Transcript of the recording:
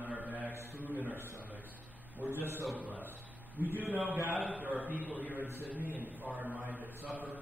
On our backs, food in our stomachs. We're just so blessed. We do know, God, that there are people here in Sydney and far and wide that suffer.